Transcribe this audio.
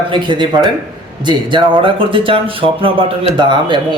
আপনি খেতে পারেন। জি, যারা অর্ডার করতে চান স্বপ্ন বাটনের দাম এবং